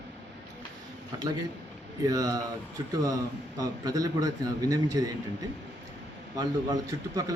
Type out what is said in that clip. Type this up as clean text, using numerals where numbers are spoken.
అట్లాగే చుట్టూ ప్రజలకు కూడా విన్నవించేది ఏంటంటే, వాళ్ళు వాళ్ళ చుట్టుపక్కల.